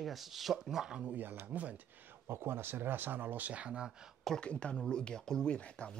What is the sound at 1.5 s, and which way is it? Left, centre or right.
Speech, right.